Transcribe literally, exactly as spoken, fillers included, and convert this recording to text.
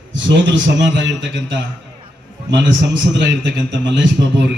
ಸೋದರ ಸಮಾನರಾಗಿರ್ತಕ್ಕಂಥ, ಮಾನ್ಯ ಸಂಸದರಾಗಿರ್ತಕ್ಕಂಥ ಮಲ್ಲೇಶ್ ಬಾಬು ಅವರಿಗೆ.